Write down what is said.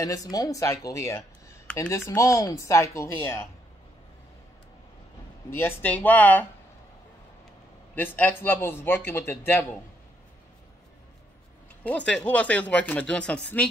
In this moon cycle here. In this moon cycle here. Yes, they were. This ex-lover was working with the devil. Who else they was working with? Doing some sneak